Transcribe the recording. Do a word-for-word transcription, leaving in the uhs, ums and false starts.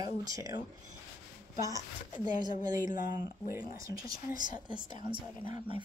Go to, but there's a really long waiting list. I'm just trying to set this down so I can have my